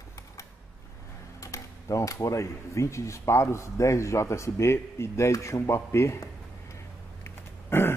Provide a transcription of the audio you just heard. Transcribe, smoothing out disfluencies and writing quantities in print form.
Então foram aí 20 disparos, 10 de JSB e 10 de chumbo AP.